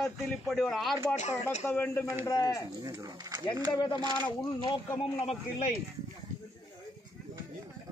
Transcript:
இப்படி ஒரு ஆர்ப்பாட்டம் நடத்த வேண்டும் என்ற எந்த விதமான உள்நோக்கமும் நமக்கு இல்லை.